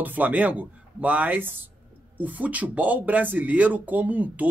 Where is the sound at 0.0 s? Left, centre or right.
Right.